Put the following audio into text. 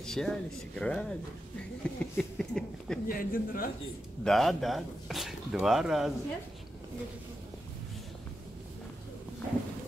Встречались, играли. Не один раз. Да, два раза.